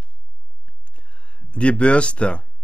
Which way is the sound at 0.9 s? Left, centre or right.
Left.